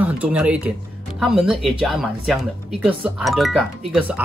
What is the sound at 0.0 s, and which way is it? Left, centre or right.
Speech, centre.